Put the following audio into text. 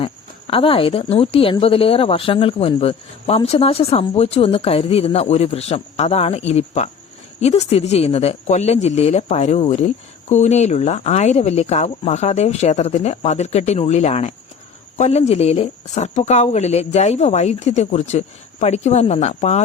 അതായത് 180-ലേറെ വർഷങ്ങൾക്ക് മുൻപ് വംശനാശം സംഭവിച്ചു എന്ന് കരുതിയിരുന്ന ഒരു വൃക്ഷം, അതാണ് ഇലിപ്പ. ഇത് സ്ഥിതി ചെയ്യുന്നത് കൊല്ലം ജില്ലയിലെ പരവൂരിൽ കൂനയിലുള്ള ആയിരവല്ലിക്കാവ് മഹാദേവ ക്ഷേത്രത്തിന്റെ മതിൽക്കെട്ടിനുള്ളിലാണ്. കൊല്ലം ജില്ലയിലെ സർപ്പക്കാവുകളിലെ ജൈവ വൈവിധ്യത്തെക്കുറിച്ച് പഠിക്കുവാൻ വന്ന.